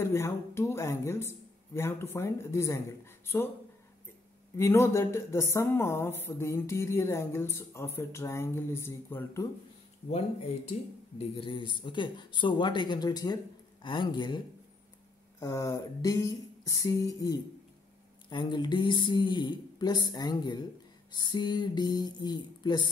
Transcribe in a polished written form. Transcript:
We have two angles, we have to find this angle. So we know that the sum of the interior angles of a triangle is equal to 180 degrees. Okay, so what I can write here? Angle DCE, angle DCE plus angle CDE plus